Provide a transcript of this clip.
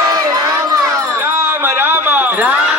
Ram Ram. Ram.